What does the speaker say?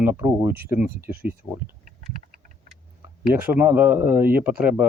Напругою 14,6 вольт. Якщо є потреба.